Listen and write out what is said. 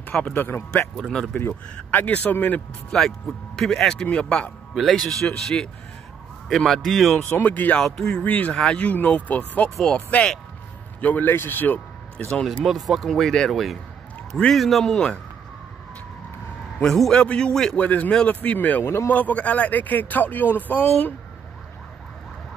Papa Duck, and I'm back with another video. I get so many, like, people asking me about relationship shit in my DM, so I'm gonna give y'all 3 reasons how you know for a fact your relationship is on this motherfucking way that way. Reason number 1, when whoever you with, whether it's male or female, when the motherfucker act like they can't talk to you on the phone,